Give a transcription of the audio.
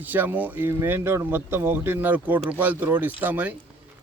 ఇచ్చాము. ఈ main road మొత్తం 1.5 కోటి రూపాయలతో రోడ్ ఇస్తామని.